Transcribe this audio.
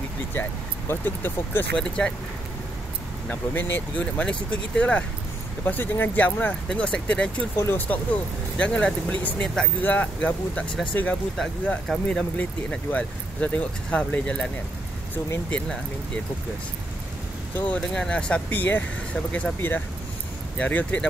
Weekly chart. Lepas tu kita fokus pada chart 60 minit, 3 minit, mana suka kita lah. Lepas tu jangan jam lah. Tengok sektor dan cun, follow stok tu. Janganlah beli Isnin tak gerak, Rabu tak, Selasa Rabu tak gerak, Khamis dah menggeletik nak jual. Pasal tengok saham lain jalan kan. So maintain lah, maintain, fokus. So dengan sapi eh, saya pakai sapi dah. Yang real trade dah.